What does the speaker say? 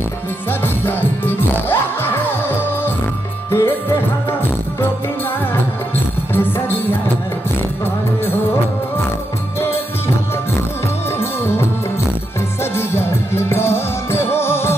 खेसरिया के बाल हो। दे देहला दोगिना खेसरिया के बाल हो। दे दिहल तू खेसरिया के बाल हो।